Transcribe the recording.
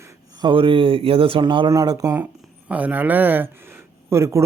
அவர் எதை சொன்னாலும் நடக்கும். அதனால் ஒரு.